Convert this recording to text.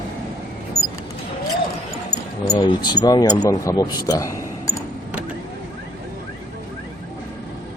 이 지방에 한번 가봅시다.